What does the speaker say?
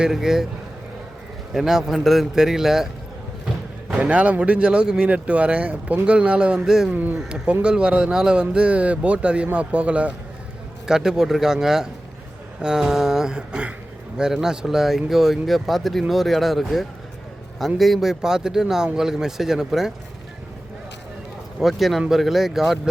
இருக்குது. என்ன பண்ணுறதுன்னு தெரியல. என்னால் முடிஞ்ச அளவுக்கு மீன் எடுத்து வரேன். பொங்கல்னால வந்து பொங்கல் வர்றதுனால வந்து போட் அதிகமாக போகலை, கட்டு போட்டிருக்காங்க. வேறு என்ன சொல்ல, இங்கே பார்த்துட்டு இன்னொரு இடம் இருக்குது, அங்கேயும் போய் பார்த்துட்டு நான் உங்களுக்கு மெசேஜ் அனுப்புகிறேன். ஓகே நண்பர்களே, காட்.